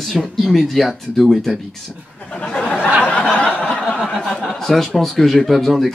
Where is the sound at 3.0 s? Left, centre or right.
Left.